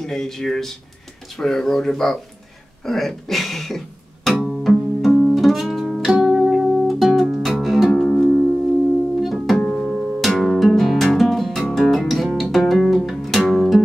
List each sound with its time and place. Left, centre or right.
0.0 s speech: centre
2.8 s music: centre
6.0 s music: centre
8.1 s music: centre
9.2 s music: centre
9.6 s music: left
9.8 s music: centre